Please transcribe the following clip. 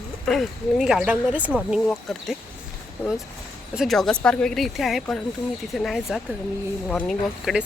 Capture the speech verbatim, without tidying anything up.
मी गार्डनमध्येच morning walk करते रोज. तसं joggers park वगैरे इथे आहे, परंतु मी तिथे नाही जात. मी मॉर्निंग वॉक इकडेच.